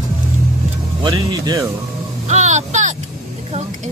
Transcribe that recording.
What did he do? Ah, fuck! The Coke.